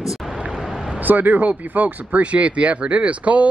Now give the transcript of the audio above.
So I do hope you folks appreciate the effort. It is cold.